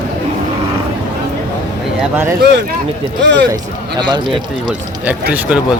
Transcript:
ভাই এভারেজ উনি 33 করে চাইছে। এভারেজ 31 বলছে। 31 করে বলছে।